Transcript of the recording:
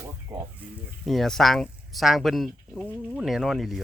กรอบดีเลย นี่นะสร้างเพิ่นโอ้แน่นอนอีหลี